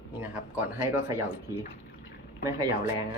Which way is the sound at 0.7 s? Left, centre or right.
Centre.